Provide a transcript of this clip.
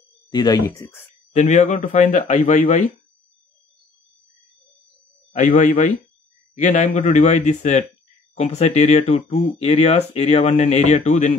This is the Ixx. Then we are going to find the Iyy. Iyy. Again, I am going to divide this composite area to two areas, area 1 and area 2. Then